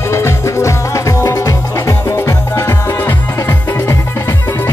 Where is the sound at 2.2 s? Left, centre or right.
Left.